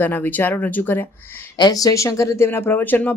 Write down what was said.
પોતાના વિચારો રજૂ કર્યા. એસ જયશંકરે તેમના પ્રવચનમાં.